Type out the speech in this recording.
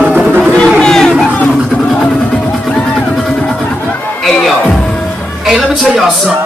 Hey, yo. Hey, let me tell y'all something.